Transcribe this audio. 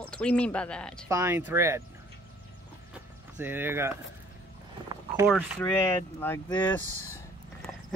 What do you mean by that? Fine thread. See, they got coarse thread like this.